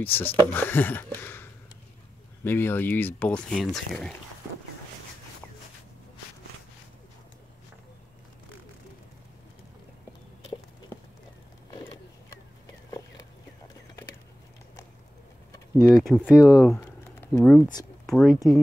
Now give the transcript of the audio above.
System. Maybe I'll use both hands here. You can feel roots breaking.